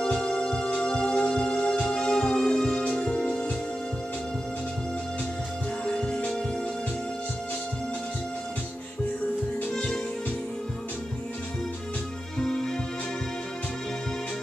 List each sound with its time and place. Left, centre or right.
0.0 s music: centre
5.9 s music: centre
12.4 s music: centre